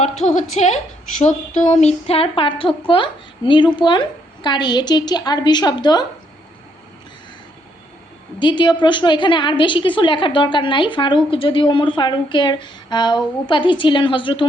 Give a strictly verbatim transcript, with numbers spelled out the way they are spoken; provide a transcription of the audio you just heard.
অর্থ হচ্ছে সত্য মিথ্যার পার্থক্য নিরূপণকারী। এটি একটি আরবি শব্দ। দ্বিতীয় প্রশ্ন, এখানে আর বেশি কিছু লেখার দরকার নাই। ফারুক যদি ওমর ফারুকের উপাধি ছিলেন হজরত।